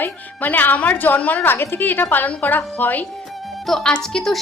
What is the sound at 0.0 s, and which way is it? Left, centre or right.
A woman's voice, left.